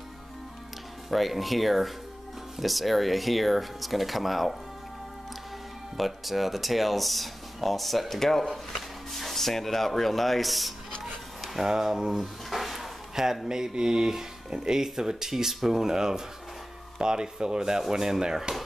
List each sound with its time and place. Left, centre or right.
1.1 s speech: centre
5.9 s speech: centre
11.6 s speech: centre